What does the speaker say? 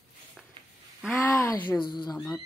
Ah, Jesus amado.